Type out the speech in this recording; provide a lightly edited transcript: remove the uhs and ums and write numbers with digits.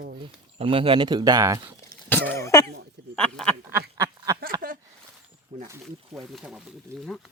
มันเมื่อเฮือนนี่ถืกด่า บ่ หน่อยจะดีเป็น มื้อน่ะ บ่อึดควย มันจังว่าบ่อึดนี่เนาะ